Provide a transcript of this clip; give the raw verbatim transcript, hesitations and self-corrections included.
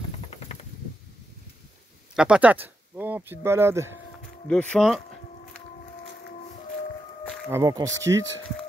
La patate. Bon, petite balade de fin. Avant qu'on se quitte.